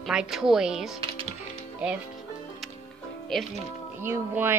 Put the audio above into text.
My toys. If you want.